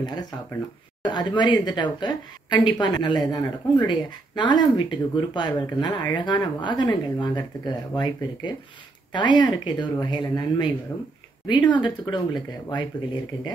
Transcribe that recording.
சாப்பிடணும். அது மாதிரி இருந்துட்டாவுக்கு கண்டிப்பாக நல்லதுதான் நடக்கும். உங்களுடைய 4ஆம் வீட்டுக்கு குரு பார்வை இருக்கிறதுனால அழகான வாகனங்கள் வாங்குறதுக்கு வாய்ப்பு இருக்குது. தாயாருக்கு ஏதோ ஒரு வகையில் நன்மை வரும். வீடு வாங்குறதுக்கு கூட உங்களுக்கு வாய்ப்புகள் இருக்குங்க.